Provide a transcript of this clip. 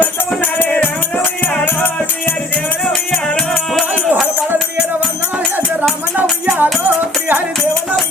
వాళ్ళు హలపల తిరిగిన వందనాలు చేసే రామన్న ఉయ్యాలో, శ్రీహరి దేవన.